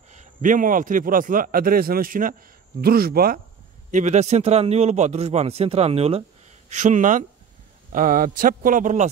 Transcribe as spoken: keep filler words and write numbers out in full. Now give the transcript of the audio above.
Bemalol telefon urasizlar. Adresimiz shuna Drujba, ebida sentralniy yo'li bor, Drujbani sentralniy yo'li. Shundan chap qo'la burilasiz.